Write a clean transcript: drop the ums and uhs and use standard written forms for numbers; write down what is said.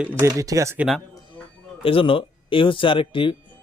যে এটি ঠিক আছে কিনা। এর জন্য এই হচ্ছে আরেকটি।